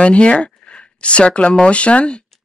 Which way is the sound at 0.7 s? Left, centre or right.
Left.